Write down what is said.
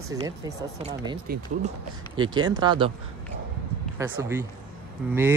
Vocês entram, tem estacionamento, tem tudo. E aqui é a entrada, ó. Pra subir. Meu.